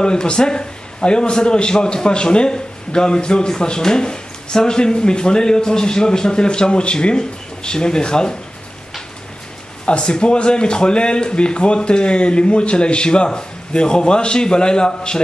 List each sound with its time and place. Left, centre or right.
0.0 s a man's voice: left
9.8 s a man's voice: left